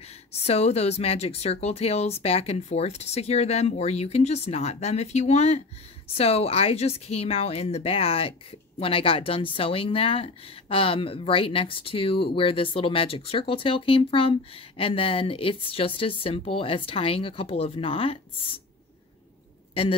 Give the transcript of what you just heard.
Sew those magic circle tails back and forth to secure them, or you can just knot them if you want. So I just came out in the back when I got done sewing that, right next to where this little magic circle tail came from. And then it's just as simple as tying a couple of knots. And